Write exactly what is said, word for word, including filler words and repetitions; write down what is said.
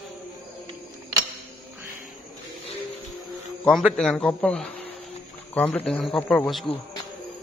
Komplit dengan kopel. Komplit dengan kopel bosku.